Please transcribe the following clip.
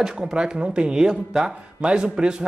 comprar que não tem erro, tá? Mas o preço